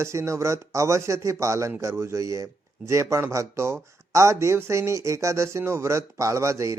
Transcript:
એકાદશીનું વ્રત અવશ્યથી પાલન કરવું જોઈએ. જે પણ ભક્તો આ દેવશયની એકાદશીનું વ્રત પાળવા જઈ